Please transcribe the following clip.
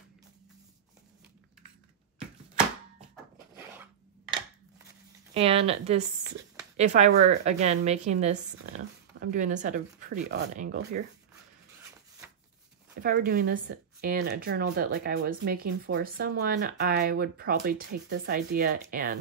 And this, if I were, again, making this, I'm doing this at a pretty odd angle here. If I were doing this in a journal that like I was making for someone, I would probably take this idea and